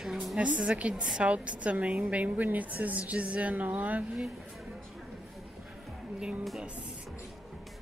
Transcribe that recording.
Essas aqui de salto também, bem bonitas, 19. Lindas.